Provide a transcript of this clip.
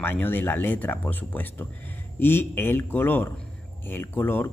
Tamaño de la letra, por supuesto. Y el color. El color.